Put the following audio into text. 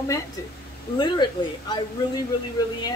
Romantic. Literally, I really, really, really am.